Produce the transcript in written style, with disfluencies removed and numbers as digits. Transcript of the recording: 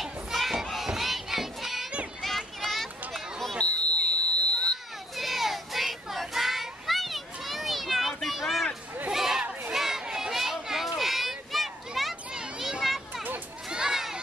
7, 8, 9, 10. Back it up and lead my friend. 1, 2, 3, 4, 5. My name's Haley and I say hi. 6, 7, 8, 9, 10. Back it up and lead my friend. 1.